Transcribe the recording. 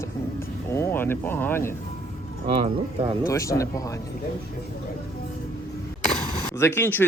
О, непогані. А, ну так, ну Точно так. непогані. Закінчується.